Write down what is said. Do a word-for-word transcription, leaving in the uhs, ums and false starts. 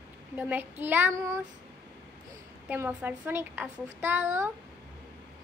Lo mezclamos. Tenemos al Sonic asustado.